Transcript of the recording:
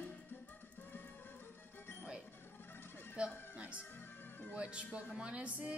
Wait. Repel. Nice. Which Pokemon is it?